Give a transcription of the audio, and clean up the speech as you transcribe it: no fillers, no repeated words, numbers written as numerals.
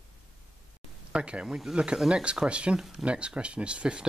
Okay, and we look at the next question. Next question is 15.